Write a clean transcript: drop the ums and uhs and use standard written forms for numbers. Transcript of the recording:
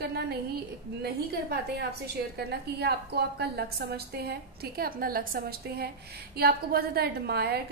करना नहीं कर पाते हैं आपसे शेयर करना कि ये आपको आपका लक समझते हैं, ठीक है, अपना लक समझते हैं। ये आपको बहुत ज़्यादा एडमायर।